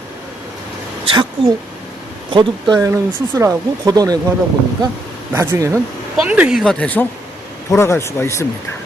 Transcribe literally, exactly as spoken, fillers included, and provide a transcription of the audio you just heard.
자꾸 거듭다에는 수술하고 걷어내고 하다 보니까 나중에는 번데기가 돼서 돌아갈 수가 있습니다.